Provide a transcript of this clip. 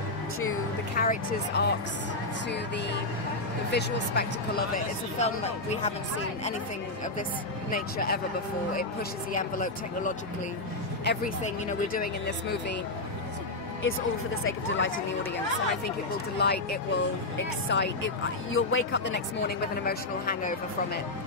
To the characters' arcs, to the visual spectacle of it. It's a film that we haven't seen anything of this nature ever before. It pushes the envelope technologically. Everything, you know, we're doing in this movie is all for the sake of delighting the audience, and I think it will delight, it will excite, you'll wake up the next morning with an emotional hangover from it.